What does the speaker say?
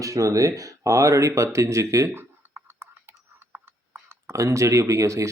வந்து 6 அடி 10 இன்ச்சுக்கு 5 அடி அப்படிங்கிற சைஸ்.